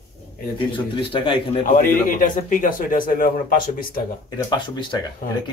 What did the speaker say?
এই যে 330 টাকা এখানে। আবার এটা আছে পিকাসো, এটা আছে আপনার 520 টাকা। এটা 520 টাকা। এটা কি?